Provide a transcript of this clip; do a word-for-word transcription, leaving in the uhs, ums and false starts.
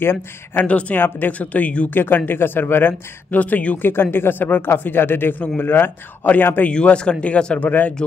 है। एंड दोस्तों यहाँ पे देख सकते हो यूके कंट्री का सर्वर है। दोस्तों यूके कंट्री का सर्वर काफ़ी ज़्यादा देखने को मिल रहा है और यहाँ पे यूएस कंट्री का सर्वर है जो।